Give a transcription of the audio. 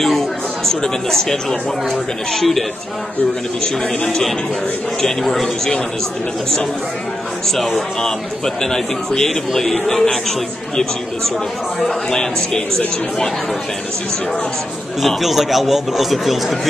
Knew sort of in the schedule of when we were going to shoot it, we were going to be shooting it in January. January in New Zealand is the middle of summer. So, but then I think creatively it actually gives you the sort of landscapes that you want for a fantasy series. Because it feels like Alwell, but also feels completely